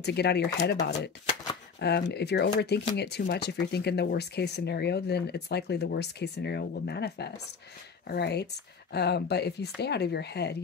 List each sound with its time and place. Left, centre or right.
0.0 s speech: left